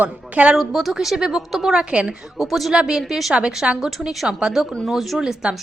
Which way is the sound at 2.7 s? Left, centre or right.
Centre.